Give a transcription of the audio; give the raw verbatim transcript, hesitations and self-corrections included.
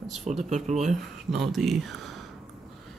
That's for the purple wire. Now the.